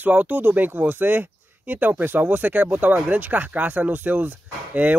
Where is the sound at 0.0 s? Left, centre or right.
Right.